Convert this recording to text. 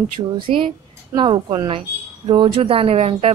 చూసి నవ్వుకున్నాయి. రోజు దాని వెంట.